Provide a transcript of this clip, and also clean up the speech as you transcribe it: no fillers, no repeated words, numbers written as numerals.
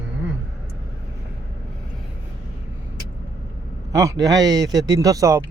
เอาเดี๋ยวให้เสียตินทดสอบ